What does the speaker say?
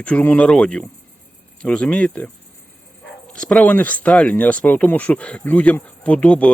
Тюрму народів. Розумієте? Справа не в Сталіні, а справа в тому, що людям подобалося.